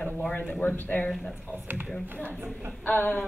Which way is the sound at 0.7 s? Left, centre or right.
Left.